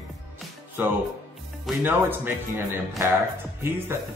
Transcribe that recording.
So we know it's making an impact. He's at the